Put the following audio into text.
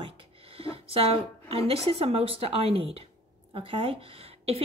So, and this is the most that I need, okay? If